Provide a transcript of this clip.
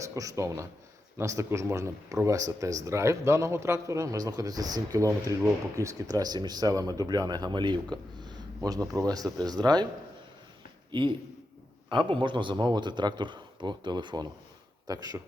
Безкоштовна. У нас також можна провести тест-драйв даного трактора. Ми знаходимося 7 км Львова по Київській трасі між селами Дубляни, Гамаліївка. Можна провести тест-драйв або можна замовити трактор по телефону. Так що.